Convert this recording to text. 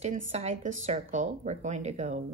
Inside the circle, we're going to go